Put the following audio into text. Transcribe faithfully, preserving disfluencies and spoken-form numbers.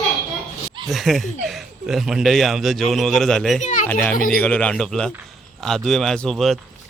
तर मंडळी, आमचं जेवण वगैरे झालं आहे आणि आम्ही निघालो रांडोपला. आदू आहे माझ्यासोबत.